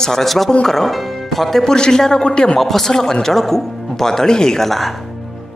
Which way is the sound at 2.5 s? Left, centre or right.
Centre.